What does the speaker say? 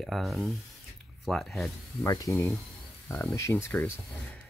Flathead Marttiini machine screws.